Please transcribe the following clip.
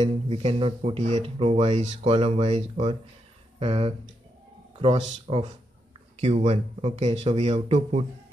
Then we cannot put here row wise, column wise, or cross of Q1. Okay, so we have to put